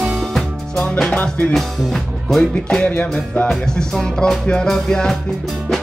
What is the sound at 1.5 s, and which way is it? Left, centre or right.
Music, centre.